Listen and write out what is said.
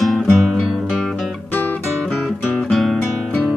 (no speech)